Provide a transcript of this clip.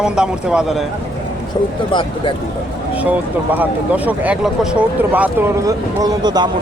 কেমন দাম উঠছে বাজারে? 70-72 এক। 70-72। দর্শক, 1,70-72 পর্যন্ত দাম।